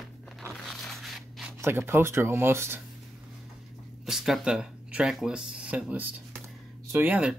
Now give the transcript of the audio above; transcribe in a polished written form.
It's like a poster almost. Just got the track list, set list. So yeah, they're